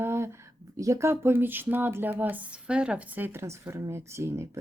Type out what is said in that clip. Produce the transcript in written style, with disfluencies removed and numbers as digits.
Яка помічна для вас сфера в цей трансформаційний